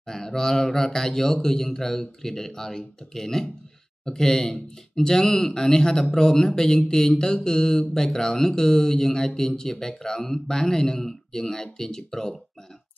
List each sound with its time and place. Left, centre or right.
0.0 s speech: centre